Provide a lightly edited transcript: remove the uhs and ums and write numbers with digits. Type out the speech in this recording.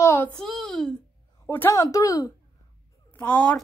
3, 4, 3, 4.